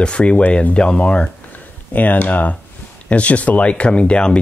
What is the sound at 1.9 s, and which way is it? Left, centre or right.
Speech, left.